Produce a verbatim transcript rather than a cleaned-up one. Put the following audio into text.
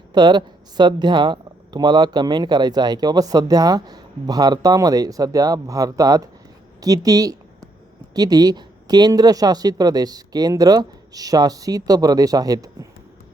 तर सध्या तुम्हाला कमेंट करायचं आहे की बाबा सध्या भारतामध्ये, सध्या भारतात किती किती केंद्रशासित प्रदेश केंद्रशासित प्रदेश आहेत?